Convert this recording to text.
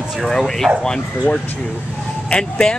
08142. And Ben.